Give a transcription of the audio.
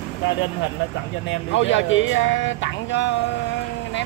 Ta lên hình nó tặng cho anh em đi. Thôi giờ chị tặng cho anh em.